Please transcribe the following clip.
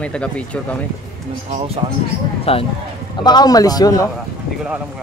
May taga-picture kami. Ako saan? Saan? Ah, baka umalis yun, no? Hindi ko lang alam.